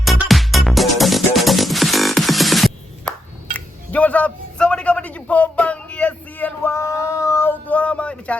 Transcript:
โยครับสวัสดีครับวันนี้จุพบังเอียเซียนว้าวตัวใหม่ไม่ใช่